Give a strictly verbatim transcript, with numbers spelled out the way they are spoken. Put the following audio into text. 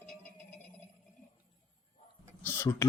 सुटली.